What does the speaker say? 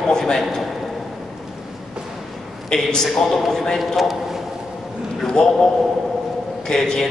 Movimento. E il secondo movimento, l'uomo che viene.